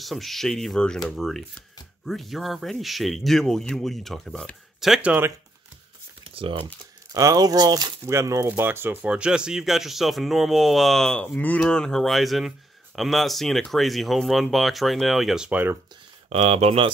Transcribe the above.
Some shady version of Rudy. Rudy, you're already shady. Yeah, well, what are you talking about? Tectonic. So, overall, we got a normal box so far. Jesse, you've got yourself a normal Modern Horizon. I'm not seeing a crazy home run box right now. You got a spider. But I'm not